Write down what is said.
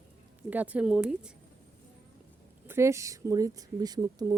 গাছে মরিচ, ফ্রেশ মরিচ, বিষমুক্ত।